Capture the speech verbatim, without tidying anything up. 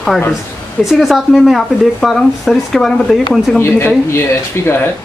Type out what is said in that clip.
Hard disk. इसी के साथ में मैं यहाँ पे देख पा रहा हूँ, सर इसके बारे में बताइए कौन सी कंपनी का है? ये एच पी का है।